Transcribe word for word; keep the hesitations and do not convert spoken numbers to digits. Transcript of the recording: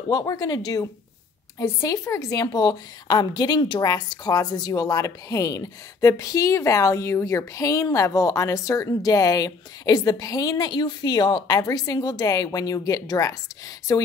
What we're gonna do is, say, for example, um, getting dressed causes you a lot of pain. The p-value, your pain level on a certain day, is the pain that you feel every single day when you get dressed. So we